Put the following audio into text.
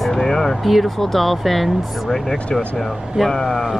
There they are. Beautiful dolphins. They're right next to us now. Yep. Wow.